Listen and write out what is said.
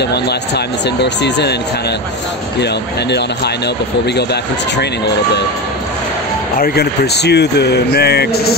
One last time this indoor season and kind of, end it on a high note before we go back into training a little bit. Are you going to pursue the next